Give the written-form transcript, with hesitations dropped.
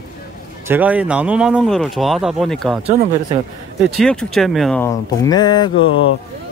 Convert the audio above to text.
제가 이 나눔하는 거를 좋아하다 보니까 저는 그래서 지역 축제면 동네 그